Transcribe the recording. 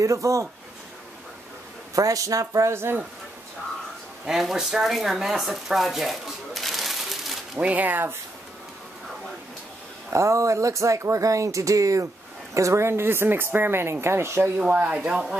Beautiful. Fresh, not frozen. And we're starting our massive project. We have, oh, it looks like we're going to do, because we're going to do some experimenting, kind of show you why I don't like.